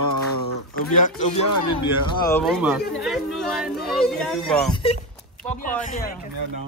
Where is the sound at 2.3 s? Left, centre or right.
Centre.